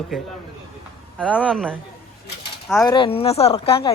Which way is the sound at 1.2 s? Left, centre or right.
Centre.